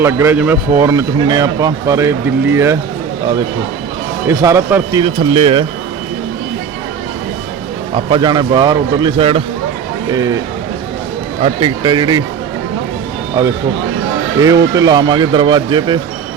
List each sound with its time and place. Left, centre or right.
0.0 s speech: centre
4.3 s speech: centre
7.9 s speech: centre
11.4 s speech: centre
14.4 s speech: centre